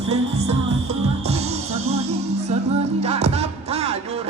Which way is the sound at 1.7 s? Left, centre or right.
Right.